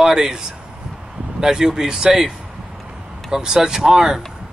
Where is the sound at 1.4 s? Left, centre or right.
Centre.